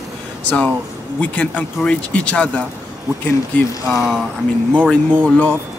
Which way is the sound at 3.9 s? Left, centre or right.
Centre.